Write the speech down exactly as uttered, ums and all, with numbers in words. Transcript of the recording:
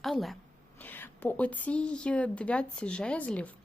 Але по оцій дев'ятці жезлів.